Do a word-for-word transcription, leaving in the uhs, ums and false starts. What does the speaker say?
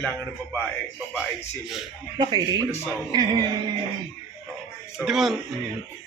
Kailangan ng babae, babaeng singer Okay. for the song. Mm. Oo. So, Di ba, mm,